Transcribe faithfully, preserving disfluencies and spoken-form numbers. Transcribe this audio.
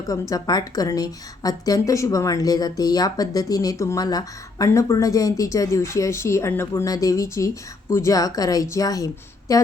चा पाठ करणे अत्यंत शुभ मानले जाते. या पद्धतीने तुम्हाला अन्नपूर्णा जयंतीच्या दिवशी अशी अन्नपूर्णा देवीची पूजा करायची आहे. त्या.